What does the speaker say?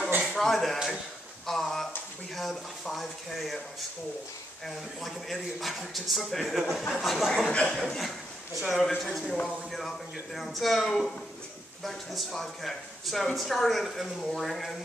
On Friday, we had a 5K at my school, and like an idiot, I participated. So it takes me a while to get up and get down. So back to this 5K. So it started in the morning, and